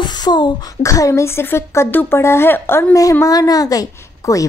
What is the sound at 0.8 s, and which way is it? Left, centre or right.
A woman's voice, left.